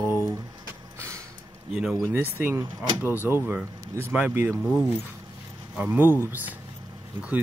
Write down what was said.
You know, when this thing all blows over, this might be the move or moves, including.